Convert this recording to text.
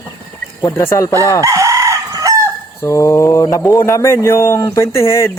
Quadrasal pala. So nabuo namin yung 20 head.